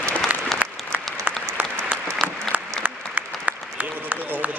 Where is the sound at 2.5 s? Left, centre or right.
Right.